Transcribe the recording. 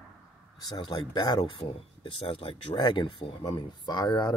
It sounds like battle form. It sounds like dragon form. I mean, fire out